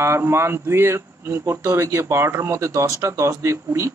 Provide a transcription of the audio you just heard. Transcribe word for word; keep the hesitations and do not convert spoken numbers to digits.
আর মান দুইয়ের করতে হবে গিয়ে বারোটার মধ্যে দশটা, দশ দিয়ে কুড়ি।